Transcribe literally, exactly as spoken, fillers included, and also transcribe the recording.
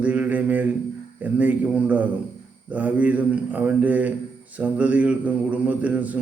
സന്തതികളുടെ മേൽ എന്നേക്കുമുണ്ടാകും. ദാവീദും അവന്റെ സന്തതികൾക്കും കുടുംബത്തിനും.